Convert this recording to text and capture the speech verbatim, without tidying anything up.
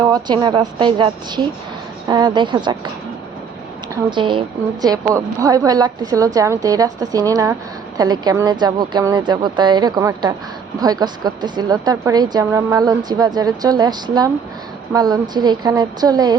অচেনা রাস্তায় যাচ্ছি, দেখা যাক। যে যে ভয় ভয় লাগতেছিল যে আমি তো এই রাস্তা চিনি না, তাহলে কেমনে যাব কেমনে যাব, তা এরকম একটা ভয় কাজ করতেছিল। তারপরে এই যে আমরা মালঞ্চি বাজারে চলে আসলাম। মালঞ্চির এখানে চলে।